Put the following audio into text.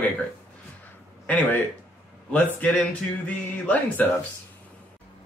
Okay, great. Anyway, let's get into the lighting setups.